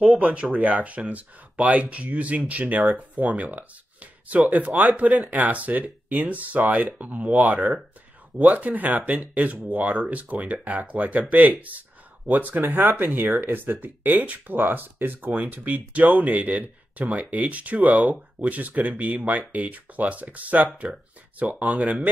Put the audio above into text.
Whole bunch of reactions by using generic formulas. So if I put an acid inside water, what can happen is water is going to act like a base. What's going to happen here is that the H plus is going to be donated to my H2O, which is going to be my H plus acceptor. So I'm going to